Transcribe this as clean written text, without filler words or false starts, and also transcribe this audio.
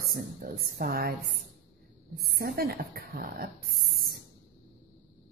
Those fives. The Seven of Cups.